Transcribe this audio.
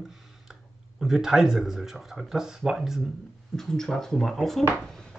Und wird Teil dieser Gesellschaft halt. Das war in diesem Susan Schwartz-Roman auch so.